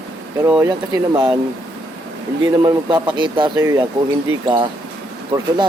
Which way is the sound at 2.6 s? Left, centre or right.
Centre.